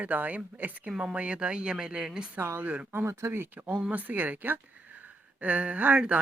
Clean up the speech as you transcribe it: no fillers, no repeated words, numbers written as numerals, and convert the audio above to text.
Daim eski mamayı da yemelerini sağlıyorum. Ama tabii ki olması gereken her daim.